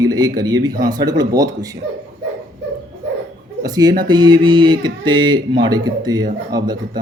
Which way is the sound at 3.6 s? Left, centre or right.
Centre.